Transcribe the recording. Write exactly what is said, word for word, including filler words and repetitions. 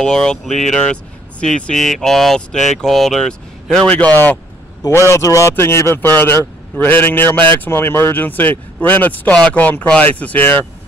World leaders, C C all stakeholders. Here we go. The world's erupting even further. We're hitting near maximum emergency. We're in a Stockholm crisis here.